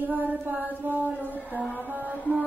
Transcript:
Varbad valutavad.